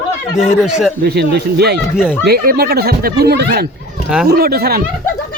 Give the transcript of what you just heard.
দেহের হচ্ছে। লইছেন লইছেন বিয়াই। বিয়াই। এই মার্কাটা সারান, পুরমোটো সারান। হ্যাঁ? পুরমোটো সারান।